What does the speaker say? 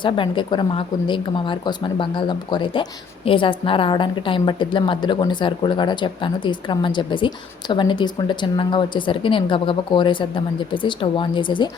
బెండకాయ కూర మాకుంది, ఇంకా మా వారి కోసమని బంగాళదుంప కూర అయితే వేసేస్తున్నా. రావడానికి టైం పట్టిద్దిలే, మధ్యలో కొన్ని సరుకులు కూడా చెప్పాను తీసుకురమ్మని చెప్పేసి. సో అవన్నీ తీసుకుంటే చిన్నగా వచ్చేసరికి నేను గబగబా కూర వేసేద్దామని చెప్పేసి స్టవ్ ఆన్ చేసేసి.